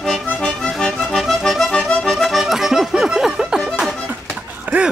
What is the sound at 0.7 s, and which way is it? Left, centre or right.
Accordion, centre.